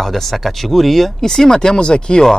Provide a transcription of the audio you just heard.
Dessa categoria. Em cima temos aqui, ó,